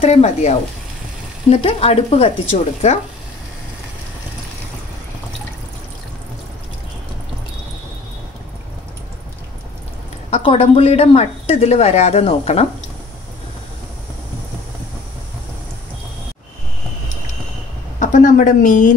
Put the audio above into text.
ഇത്രയും മതിയാവും. എന്നിട്ട് അടുപ്പ് കത്തിച്ചു കൊടുക്കുക. ആ കൊടംപുളിയുടെ മട്ട് ഇതിൽ വരാതെ നോക്കണം. അപ്പം നമ്മുടെ മീൻ